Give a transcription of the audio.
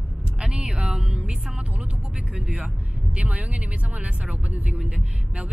ཨ་ནི་མི་ཚང་མ་དུག་ལོག་མཐུག་པོ་དཔེ་གྱོན་འདུག་ཡ། དེ་མ་ཡོང་མཁན་ནི་མི་ཚང་མ་ལ་ས་རོགས་པ་དེ་ཚོ་གི་མི་འདུག་མེལ་